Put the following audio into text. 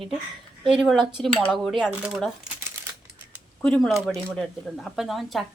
എരിവുള്ള ഇച്ചിരി മുളക് പൊടി, അതിന്റെ കൂടെ കുരുമുളക് പൊടിയും കൂടെ എടുത്തിട്ടുണ്ട്. അപ്പം ഞാൻ.